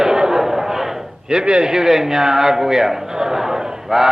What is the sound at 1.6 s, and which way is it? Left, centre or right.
A man's voice, centre.